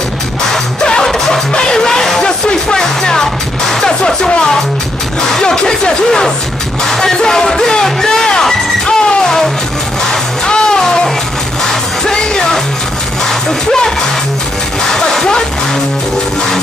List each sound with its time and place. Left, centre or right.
1.0 s music: centre
5.4 s a sound: centre
5.7 s speech: centre
7.7 s a sound: centre
8.8 s music: left
10.4 s music: left
13.7 s speech: centre
14.9 s music: centre